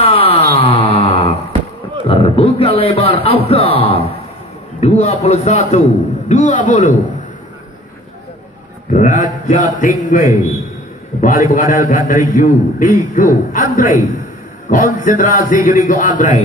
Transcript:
Terbuka lebar Afka. 21-20. Raja Tinggi kembali mengandalkan dari Yuniko Andre. Konsentrasi Yuniko Andre.